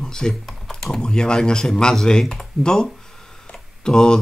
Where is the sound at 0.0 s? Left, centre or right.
Centre.